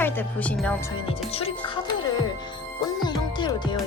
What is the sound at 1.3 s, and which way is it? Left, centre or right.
Speech, centre.